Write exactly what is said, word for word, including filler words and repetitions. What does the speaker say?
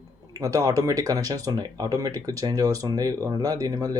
మొత్తం automatic connections ఉన్నాయి, automatic change overs ఉన్నాయి వల్ల దీని మళ్ళీ.